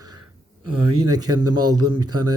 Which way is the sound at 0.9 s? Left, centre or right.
Centre.